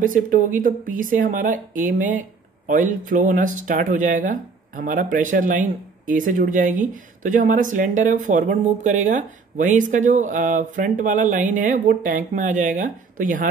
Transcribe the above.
पे शिफ्ट होगी तो P से हमारा A में ऑयल फ्लो होना स्टार्ट हो जाएगा, हमारा प्रेशर लाइन A से जुड़ जाएगी। तो जो हमारा सिलेंडर है वो फॉरवर्ड मूव करेगा, वहीं इसका जो फ्रंट वाला लाइन है वो टैंक में आ जाएगा। तो यहाँ।